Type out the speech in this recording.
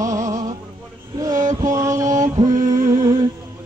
N'est pas rompu.